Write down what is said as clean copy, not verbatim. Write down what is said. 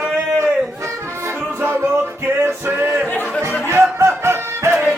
Stróża od kieszeni. Hej!